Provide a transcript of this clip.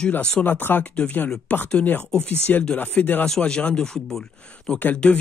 La Sonatrach devient le partenaire officiel de la Fédération algérienne de football. Donc elle devient